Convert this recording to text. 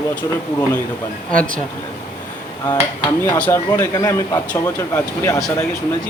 বছরের পুরনো এই দোকান। আচ্ছা। আর আমি আসার পর এখানে আমি 5-6 বছর কাজ করি। আসার আগে শুনেছি।